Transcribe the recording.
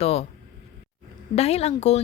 to. Dahil ang goal